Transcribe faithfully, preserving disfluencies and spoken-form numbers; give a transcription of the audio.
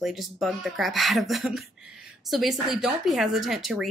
Just bug the crap out of them. So basically, don't be hesitant to reach